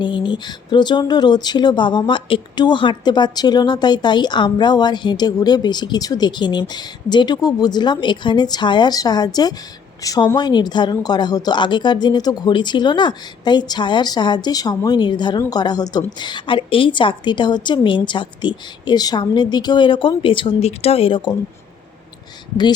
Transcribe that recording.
নিইনি। প্রচণ্ড রোদ ছিল, বাবা মা একটুও হাঁটতে পারছিল না, তাই তাই আমরাও আর হেঁটে ঘুরে বেশি কিছু দেখিনি। যেটুকু বুঝলাম, এখানে ছায়ার সাহায্যে সময় নির্ধারণ করা হতো। আগেকার দিনে তো ঘড়ি ছিল না, তাই ছায়ার সাহায্যে সময় নির্ধারণ করা হতো। আর এই চাকতিটা হচ্ছে মেন চাকতি। এর সামনের দিকেও এরকম, পেছন দিকটাও এরকম।